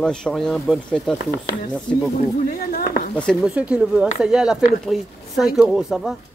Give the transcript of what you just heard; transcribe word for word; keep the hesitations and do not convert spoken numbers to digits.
Lâche rien, bonne fête à tous. Merci beaucoup. Vous le voulez alors? Bah, c'est le monsieur qui le veut, hein. Ça y est, elle a fait le prix. cinq euros, ça va?